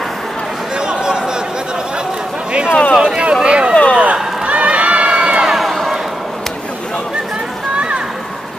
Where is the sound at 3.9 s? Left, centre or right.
Right.